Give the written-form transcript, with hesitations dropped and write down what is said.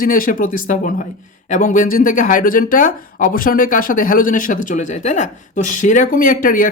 এসে প্রতিস্থাপন হয় এবং বেনজিন থেকে হাইড্রোজেনটা অপসারণ হয়ে কার সাথে? হ্যালোজেনের সাথে চলে যায়, তাই না? তো সেরকমই একটা।